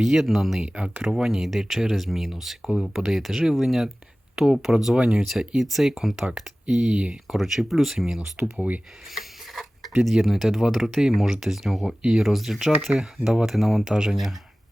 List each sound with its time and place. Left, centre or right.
0.0 s speech: centre
4.9 s speech: centre
5.2 s speech: centre
6.2 s speech: centre
7.3 s speech: centre; by 8.8 s right
9.1 s a sound: centre
10.0 s speech: centre